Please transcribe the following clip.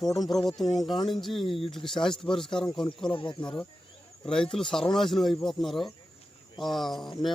కూటమి ప్రభుత్వం కానించి వీటికి శాశ్వత పరిష్కారం కనుక్కోలేకపోతున్నారు. రైతులు సర్వనాశనం అయిపోతున్నారు. మేము.